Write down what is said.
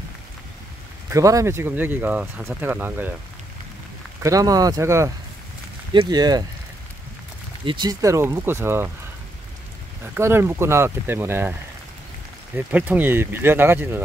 그 바람에 지금 여기가 산사태가 난 거예요. 그나마 제가 여기에 이 지지대로 묶어서 끈을 묶어 놨기 때문에 벌통이 밀려 나가지는.